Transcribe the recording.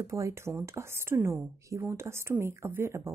The poet wants us to know, he wants us to make aware about.